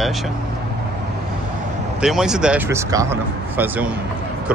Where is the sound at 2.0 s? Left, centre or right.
Centre.